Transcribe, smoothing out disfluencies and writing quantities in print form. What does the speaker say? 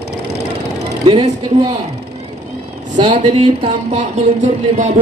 Di race kedua saat ini tampak meluncur.